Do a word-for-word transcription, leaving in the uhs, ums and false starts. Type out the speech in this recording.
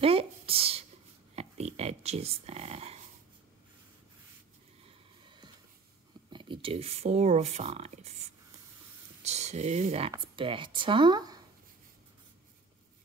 Bit at the edges there. Maybe do four or five. Two, that's better.